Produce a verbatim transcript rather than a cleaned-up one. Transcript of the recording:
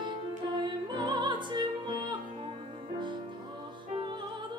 나의 마지막 호흡 다.